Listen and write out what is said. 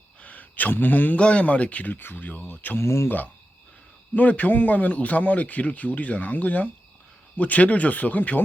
전문가의 말에 귀를 기울여. 전문가. 너네 병원 가면 의사 말에 귀를 기울이잖아. 안 그냐? 뭐 죄를 졌어. 그럼